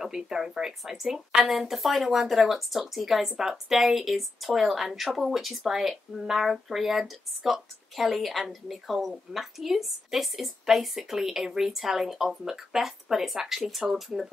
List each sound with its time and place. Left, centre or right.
0.0 s speech: centre